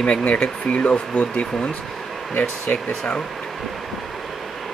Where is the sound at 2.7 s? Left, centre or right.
Left.